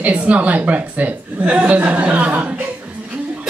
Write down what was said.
It's not like Brexit.